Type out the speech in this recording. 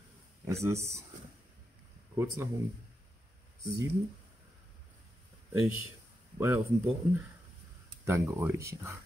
Es ist kurz nach um 7. Ich war ja auf dem Brocken. Danke euch.